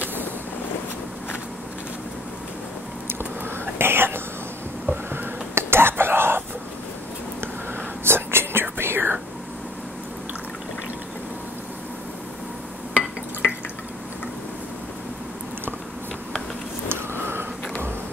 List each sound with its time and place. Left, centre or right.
3.6 s speech: right
5.1 s whispering: right
8.0 s whispering: right
13.4 s drip: left
16.9 s a sound: right